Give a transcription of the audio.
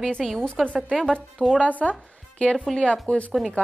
भी इसे यूज़ कर सकते हैं, बट थोड़ा सा केयरफुली आपको इसको निकाल।